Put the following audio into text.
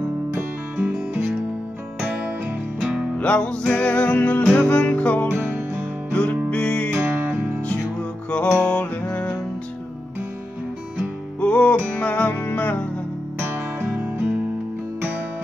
Well, I was in the living calling. Could it be that you were calling too? Oh my, my.